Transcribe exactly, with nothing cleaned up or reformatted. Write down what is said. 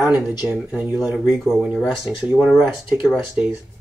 In the gym, and then you let it regrow when you're resting. So you wanna rest, take your rest days.